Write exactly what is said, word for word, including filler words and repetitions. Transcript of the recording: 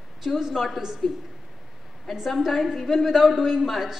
Choose not to speak. And sometimes, even without doing much,